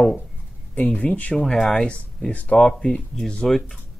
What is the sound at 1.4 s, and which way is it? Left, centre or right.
Speech, centre.